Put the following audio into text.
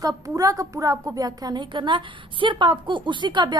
का पूरा का पूरा आपको व्याख्या नहीं करना है, सिर्फ आपको उसी का।